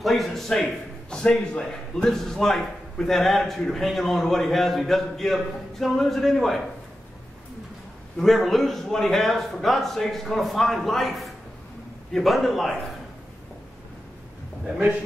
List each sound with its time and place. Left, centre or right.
0.0 s speech: centre
8.2 s speech: centre